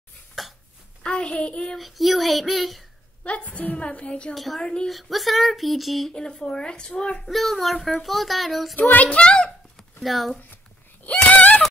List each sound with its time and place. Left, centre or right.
0.4 s a sound: centre
1.0 s child singing: left
1.8 s speech: centre
3.5 s a woman's voice: left
4.4 s speech: centre
6.1 s a woman's voice: centre
7.2 s speech: centre
8.7 s a child's voice: left
9.1 s a woman's voice: left
10.0 s speech: centre
11.2 s a sound: left